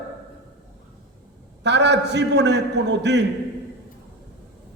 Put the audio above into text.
তারা জীবনে কোনোদিন।